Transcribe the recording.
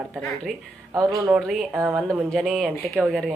ಮಾಡ್ತಾರಲ್ರಿ ಅವರು. ನೋಡ್ರಿ, ಒಂದು ಮುಂಜಾನೆ 8ಕ್ಕೆ ಹೋಗ್ಯಾರ.